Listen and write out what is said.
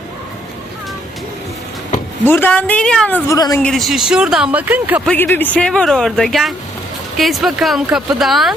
Buradan değil yalnız buranın girişi. Şuradan bakın, kapı gibi bir şey var orada. Gel. Geç bakalım kapıdan.